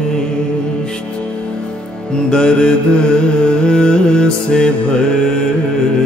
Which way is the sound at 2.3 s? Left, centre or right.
Left.